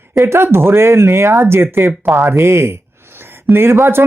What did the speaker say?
এটা ধরে নেওয়া যেতে পারে। নির্বাচন।